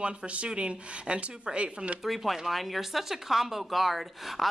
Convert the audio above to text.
1 for shooting and 2 for 8 from the three-point line. You're such a combo guard.